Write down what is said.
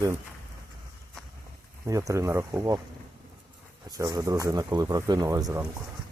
Я три нарахував. Хоча вже дружина коли прокинулась зранку.